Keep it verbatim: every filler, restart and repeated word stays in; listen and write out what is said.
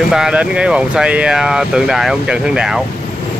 Chúng ta đến cái vòng xoay tượng đài ông Trần Hưng Đạo.